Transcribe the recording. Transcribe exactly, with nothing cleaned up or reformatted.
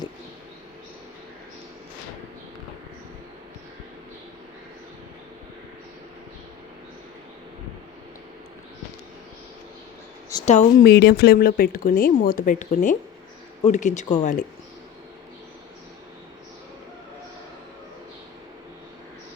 Stove medium ఫ్లేమ్లో పెట్టుకుని మూత పెట్టుకుని ఉడికించుకోవాలి.